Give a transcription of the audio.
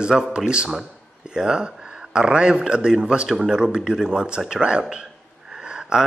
Reserve policeman, yeah, arrived at the University of Nairobi during one such riot.